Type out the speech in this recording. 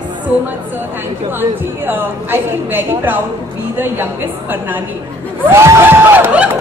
So much, sir. Thank you, auntie. I feel very proud to be the youngest Parnani.